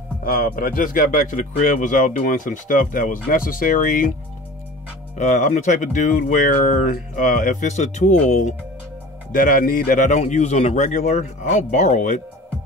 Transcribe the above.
But I just got back to the crib, was out doing some stuff that was necessary. I'm the type of dude where if it's a tool that I need that I don't use on the regular, I'll borrow it.